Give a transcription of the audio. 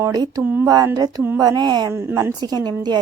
ನೋಡಿ ತುಂಬ ಅಂದರೆ ತುಂಬಾ ಮನಸ್ಸಿಗೆ ನೆಮ್ಮದಿ.